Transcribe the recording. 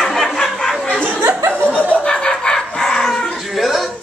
Did you hear that?